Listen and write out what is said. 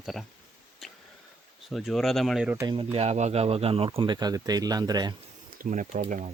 ಥರ. ಸೊ ಜೋರಾದ ಮಳೆ ಇರೋ ಟೈಮಲ್ಲಿ ಆವಾಗ ಆವಾಗ ನೋಡ್ಕೊಬೇಕಾಗುತ್ತೆ, ಇಲ್ಲಾಂದರೆ ತುಂಬಾ ಪ್ರಾಬ್ಲಮ್ ಆಗುತ್ತೆ.